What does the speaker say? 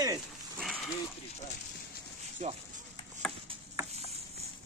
9-3, правильно. Все.